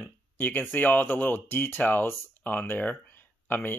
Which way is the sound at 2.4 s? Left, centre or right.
Left.